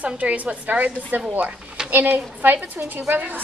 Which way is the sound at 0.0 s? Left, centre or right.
Right.